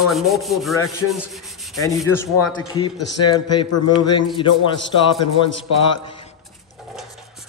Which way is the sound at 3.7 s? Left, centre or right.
Left.